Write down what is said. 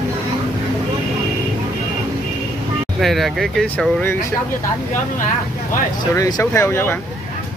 Đây là cái sầu riêng, sầu riêng xấu theo nha các bạn.